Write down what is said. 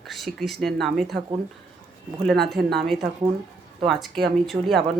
শ্রীকৃষ্ণের নামে থাকুন, ভোলেনাথের নামে থাকুন। তো আজকে আমি চলি, আবার।